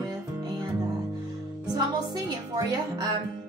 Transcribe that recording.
With, and so I'm gonna sing it for you.